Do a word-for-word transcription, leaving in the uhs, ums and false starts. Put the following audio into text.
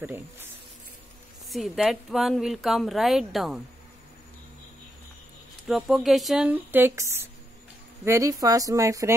Friends. See, that one will come right down. Propagation takes very fast, my friend.